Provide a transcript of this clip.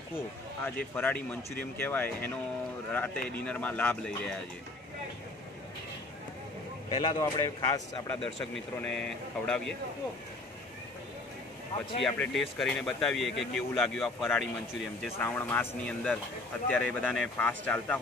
લોકો આ જે ફરાળી મંચુરિયન કહેવાય એનો રાતે ડિનરમાં લાભ લઈ રહ્યા છે. પહેલાં તો આપણે ખાસ આપણા દર્શક મિત્રોને ખવડાવીએ, પછી આપણે ટેસ્ટ કરીને બતાવીએ કે કેવું લાગ્યું આ ફરાળી મંચુરિયન, જે શ્રાવણ માસની અંદર અત્યારે બધાને ફાસ્ટ ચાલતા.